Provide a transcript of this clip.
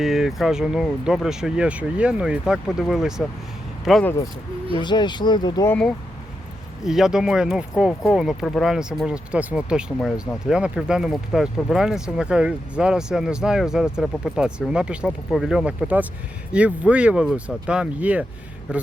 І кажу, ну добре, що є, що є, ну і так подивилися. Правда, Дося? І вже йшли додому. І я думаю, ну в кого, ну прибиральниця можна спитатися, вона точно має знати. Я на південному питаюсь прибиральницю, вона каже, зараз я не знаю, зараз треба попитатися. Вона пішла по павільйонах питатися, і виявилося, там є.